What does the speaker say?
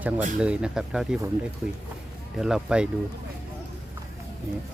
จังหวัดเลยนะครับ เท่าที่ผมได้คุย เดี๋ยวเราไปดู นี่